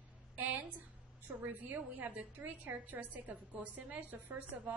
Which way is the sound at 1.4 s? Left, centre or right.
Right.